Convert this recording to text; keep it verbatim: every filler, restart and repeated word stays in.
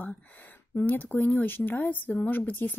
Мне такое не очень нравится. Может быть, если